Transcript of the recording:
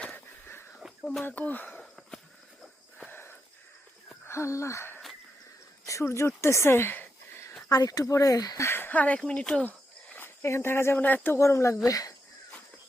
ও মা গো, আল্লাহ, সূর্য উঠতেছে। আর একটু পরে, আর এক মিনিটও এখান থাকা যাবে না, এত গরম লাগবে।